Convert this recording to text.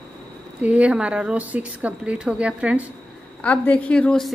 तो ये हमारा रो 6 कंप्लीट हो गया फ्रेंड्स। अब देखिए रो।